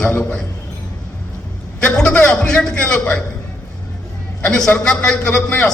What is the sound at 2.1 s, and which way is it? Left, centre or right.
A man's voice, left.